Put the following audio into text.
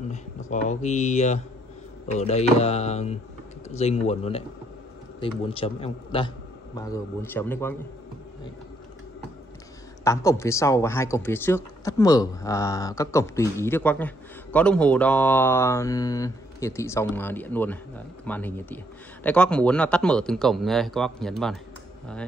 Nó có ghi ở đây dây nguồn luôn đấy, dây 4 chấm em đây, 3G 4 chấm đấy các bác nhé. Đấy. 8 cổng phía sau và 2 cổng phía trước, tắt mở các cổng tùy ý được các bác nhé. Có đồng hồ đo hiển thị dòng điện luôn này. Đấy, màn hình hiển thị. Đây các bác muốn là tắt mở từng cổng này, các bác nhấn vào này. Đấy.